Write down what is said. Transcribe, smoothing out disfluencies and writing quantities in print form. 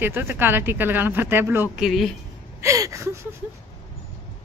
तो काला टीका लगाना पड़ता है ब्लॉग के लिए।